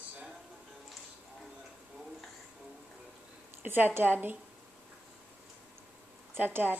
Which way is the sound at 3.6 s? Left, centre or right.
Right.